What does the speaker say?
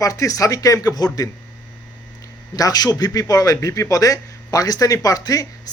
প্রার্থী সাদিক কায়েমকে ভোট দিন। ডাকসু ভিপি পদে পাকিস্তানি প্রার্থী।